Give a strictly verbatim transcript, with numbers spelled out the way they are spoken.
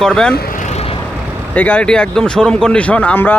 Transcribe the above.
করবেন। এই গাড়িটি একদম শোরুম কন্ডিশন। আমরা।